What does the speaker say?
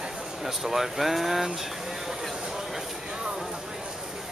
That's the live band.